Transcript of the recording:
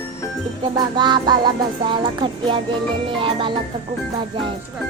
इथे बघा, मला बसायला खटिया दिलेली आहे. मला तर खूप मजा येते.